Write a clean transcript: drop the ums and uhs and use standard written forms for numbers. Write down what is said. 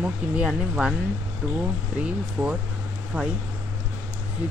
కింది అన్ని 1 2 3 4 5 6.